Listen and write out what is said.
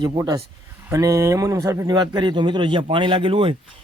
જે પોટાશ અને એમોનિયમ સલ્ફેટની વાત કરીએ તો મિત્રો, જ્યાં પાણી લાગેલું હોય.